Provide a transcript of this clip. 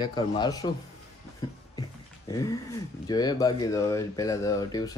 ચક્કર મારશું, જોઈએ. બાકી તો હવે પહેલાં તો ટ્યુશન.